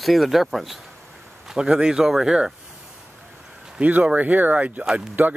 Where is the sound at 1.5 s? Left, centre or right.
Centre.